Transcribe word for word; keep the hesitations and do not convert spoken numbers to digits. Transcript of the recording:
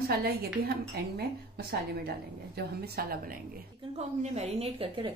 मसाला ये भी हम एंड में मसाले में डालेंगे जब हम मसाला बनाएंगे। चिकन को हमने मैरिनेट करके रख।